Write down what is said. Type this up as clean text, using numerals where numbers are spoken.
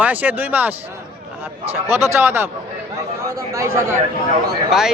বয়সে 2 মাস। আচ্ছা, কত চাওয়া দাম?